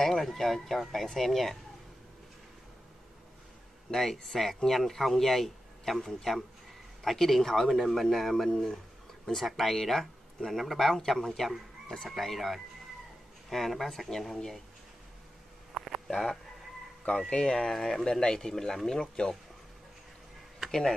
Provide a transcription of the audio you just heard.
Sáng lên cho bạn xem nha. Đây, sạc nhanh không dây 100%. Tại cái điện thoại mình sạc đầy rồi đó là nó báo 100% là sạc đầy rồi ha, nó báo sạc nhanh không dây đó. Còn cái bên đây thì mình làm miếng lót chuột. Cái này.